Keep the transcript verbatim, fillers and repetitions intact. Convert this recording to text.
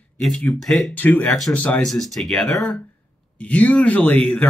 If you pit two exercises together, usually they're